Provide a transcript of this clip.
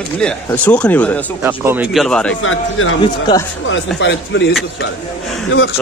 Mliḥ. Sewwqen iwdan. Aqa-wem igga lbaraka.